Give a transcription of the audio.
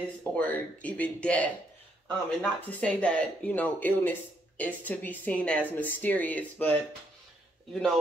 Or even death. And not to say that, you know, illness is to be seen as mysterious, but, you know,